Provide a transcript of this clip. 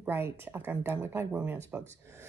Write after I'm done with my romance books.